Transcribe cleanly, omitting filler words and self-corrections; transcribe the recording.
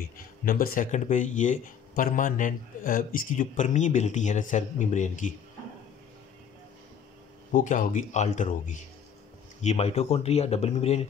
Number second पे ये permanent, इसकी जो परमिएबिलिटी है ना सेल मेम्ब्रेन की, वो क्या होगी, आल्टर होगी। ये mitochondria double membrane.